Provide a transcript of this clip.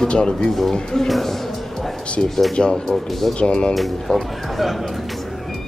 Get y'all the view though. See if that John focus. That John not even focus.